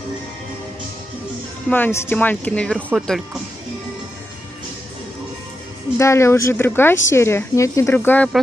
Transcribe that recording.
Вон они, кстати, маленькие наверху только. Далее уже другая серия. Нет, не другая, просто.